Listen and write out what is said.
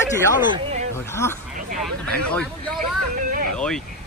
Trời gió luôn. Rồi đó, các bạn coi. Trời ơi.